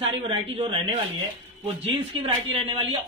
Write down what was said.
सारी वैरायटी जो रहने वाली है वो जीन्स की वैरायटी रहने वाली है।